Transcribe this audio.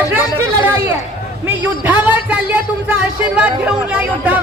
सगळ्यांची लढाई आहे. मी युद्धावर चालली आहे तुमचा आशीर्वाद घेऊन या युद्धावर.